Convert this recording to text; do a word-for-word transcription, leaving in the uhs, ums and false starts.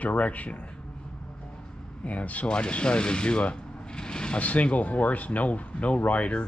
direction. And so I decided to do a, a single horse, no, no rider.